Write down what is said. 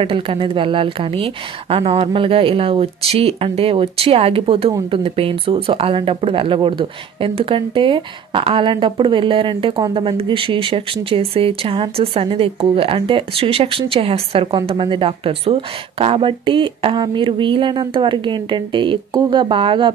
హాస్పిటల్కి అనేది వెళ్ళాలి. కానీ నార్మల్గా ఇలా వచ్చి అంటే వచ్చి ఆగిపోతూ ఉంటుంది పెయిన్స్. సో అలాంటప్పుడు వెళ్ళకూడదు. ఎందుకంటే అలాంటప్పుడు వెళ్ళారంటే కొంతమందికి C-సెక్షన్ చేసే ఛాన్సెస్ అనేది ఎక్కువగా, అంటే C-సెక్షన్ చేసేస్తారు కొంతమంది డాక్టర్స్. కాబట్టి మీరు వీలైనంత వరకు ఏంటంటే ఎక్కువగా బాగా